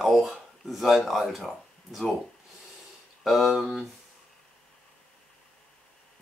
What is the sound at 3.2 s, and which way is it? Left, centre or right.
Speech, centre.